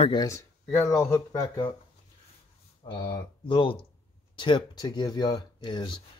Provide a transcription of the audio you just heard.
All right, guys, I got it all hooked back up. Little tip to give you is